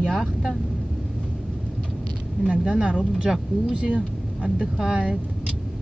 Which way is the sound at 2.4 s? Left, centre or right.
Right.